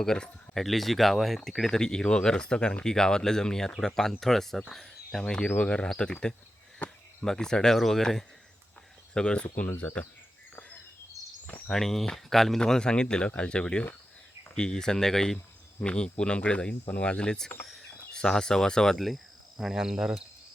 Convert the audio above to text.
हिरवगार असतं. ॲटलिस्ट जी गावं आहेत तिकडे तरी हिरवगार असतं, कारण की गावातल्या जमिनी ह्या थोड्या पाणथळ असतात, त्यामुळे हिरवगार राहतं तिथे. बाकी सड्यावर वगैरे सगळं सुकूनच जातं. आणि काल मी तुम्हाला सांगितलेलं कालच्या व्हिडिओ की संध्याकाळी मी पूनमकडे जाईन, पण वाजलेच 6, 6:15 वाजले आणि अंधार.